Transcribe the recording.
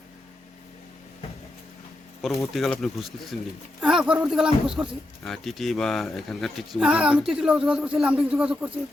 পরবর্তীকালে আপনি খোঁজ নিচ্ছেন নি? হ্যাঁ, পরবর্তীকালে আমি খোঁজ করছি। টিটি বা এখানকার টিটি? হ্যাঁ, আমি টিটির লগে যোগাযোগ করছি, লামডিং যোগাযোগ করছি।